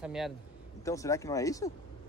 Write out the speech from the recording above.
Essa merda. Então, será que não é isso?